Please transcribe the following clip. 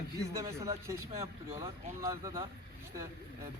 Bizde mesela çeşme yaptırıyorlar. Onlarda da işte.